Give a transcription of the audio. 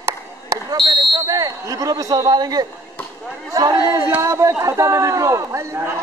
Libre पे sir मारेंगे। Service यहाँ पे खत्म है लिब्रो।